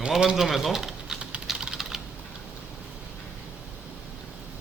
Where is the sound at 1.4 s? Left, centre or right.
Centre.